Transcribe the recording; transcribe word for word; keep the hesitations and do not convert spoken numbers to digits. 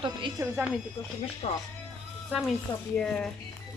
To idź sobie zamień tylko jeszcze, Mieszko. Zamień sobie.